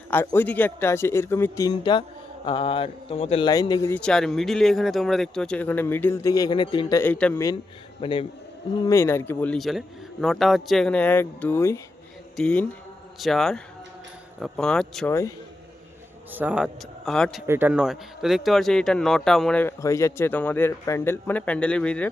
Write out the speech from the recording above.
আর ওইদিকে একটা আছে, এরকমই তিনটা। আর তোমাদের লাইন দেখিয়ে দিচ্ছি। আর মিডিলে এখানে তোমরা দেখতে পাচ্ছ, এখানে মিডিল থেকে এখানে তিনটা, এইটা মেন, মানে মেন আর কি বললেই চলে। নটা হচ্ছে এখানে 1 2 3 4 5 6 7 8, এটা 9। তো দেখতে পাচ্ছ এটা 9টা মনে হয়ে যাচ্ছে তোমাদের প্যান্ডেল, মানে প্যান্ডেলের ভিতরে।